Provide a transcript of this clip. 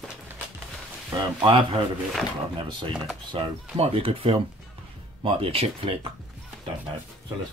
I have heard of it, but I've never seen it. So, might be a good film, might be a chick flick, don't know. So let's